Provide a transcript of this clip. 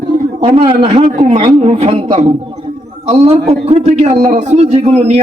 ওয়া মা নাহাকুম আনহু ফান্তাহু। আল্লাহর পক্ষ থেকে আল্লাহ রাসূল যেগুলো নিয়ে